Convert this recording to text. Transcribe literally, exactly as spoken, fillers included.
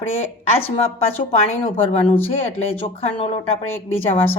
આપણે આ જ માપ પાછું પાણીનું ભરવાનું છે, એટલે ચોખાનો લોટ આપણે એક બીજા વાસણ.